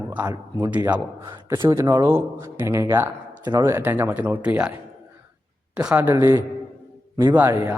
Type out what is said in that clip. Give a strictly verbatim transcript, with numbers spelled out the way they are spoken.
မူတည်တာပေါ့။တချို့ကျွန်တော်တို့ငယ်ငယ်ကကျွန်တော်တို့ရဲ့အတန်းကျောင်းမှာကျွန်တော်တို့တွေ့ရတယ်တခါတလေမိဘတွေက